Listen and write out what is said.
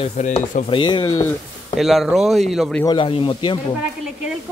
Sofreír el arroz y los frijoles al mismo tiempo. Pero para que le quede el